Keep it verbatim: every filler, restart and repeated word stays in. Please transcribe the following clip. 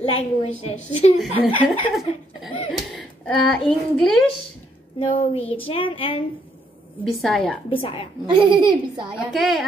Languages. Uh, English, Norwegian and Bisaya. Bisaya. Bisaya. Okay.